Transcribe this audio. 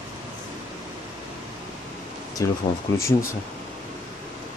Телефон включился.